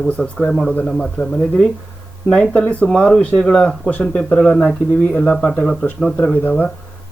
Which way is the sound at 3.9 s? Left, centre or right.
Left.